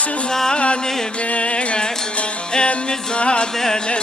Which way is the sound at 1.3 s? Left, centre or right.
Left.